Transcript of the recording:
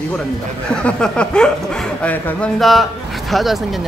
이거랍니다. 네, 감사합니다. 다 잘생겼네.